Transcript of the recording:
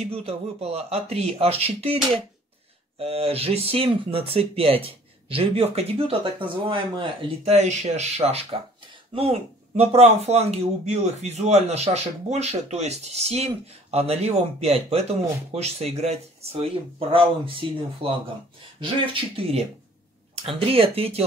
Дебюта выпало А3, H4, G7 на C5. Жеребьевка дебюта, так называемая летающая шашка. Ну, на правом фланге у белых визуально шашек больше, то есть 7, а на левом 5. Поэтому хочется играть своим правым сильным флангом. GF4. Андрей ответил.